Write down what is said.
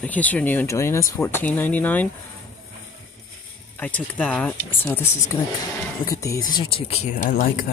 In case you're new and joining us, $14.99. I took that. So this is gonna, look at these. These are too cute. I like